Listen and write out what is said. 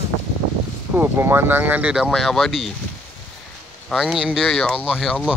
Oh, pemandangan dia damai abadi. Angin dia, ya Allah, ya Allah.